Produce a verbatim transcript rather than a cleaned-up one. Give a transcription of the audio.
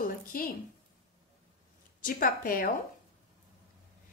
Aqui de papel.